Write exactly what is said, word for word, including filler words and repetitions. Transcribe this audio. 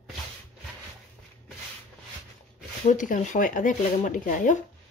Rootigan waxawaaye adeeg lagama dhigaayo.